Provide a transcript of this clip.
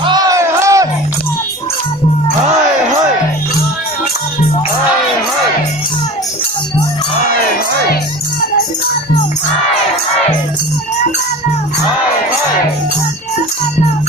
हाय हाय। हाय हाय। हाय हाय। हाय हाय। हाय हाय।